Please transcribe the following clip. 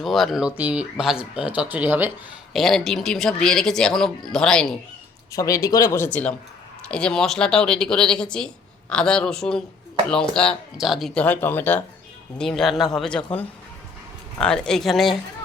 আর লতি চচ্চড়ি হবে। এখানে ডিম টিম সব দিয়ে রেখেছি, এখনও ধরায়নি, সব রেডি করে বসেছিলাম। এই যে মশলাটাও রেডি করে রেখেছি, আদা রসুন লঙ্কা যা দিতে হয়, টমেটো, ডিম রান্না হবে যখন। আর এইখানে।